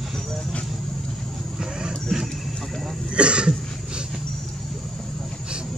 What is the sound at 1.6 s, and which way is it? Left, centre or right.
Vehicle, right.